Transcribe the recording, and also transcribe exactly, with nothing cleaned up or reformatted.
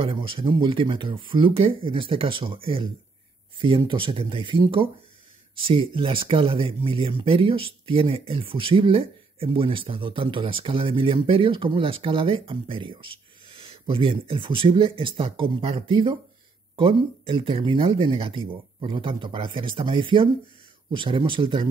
Haremos en un multímetro Fluke, en este caso el ciento setenta y cinco, si la escala de miliamperios tiene el fusible en buen estado, tanto la escala de miliamperios como la escala de amperios. Pues bien, el fusible está compartido con el terminal de negativo. Por lo tanto, para hacer esta medición usaremos el terminal.